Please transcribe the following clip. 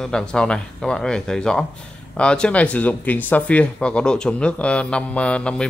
Đằng sau này các bạn có thể thấy rõ. Chiếc này sử dụng kính sapphire và có độ chống nước 50.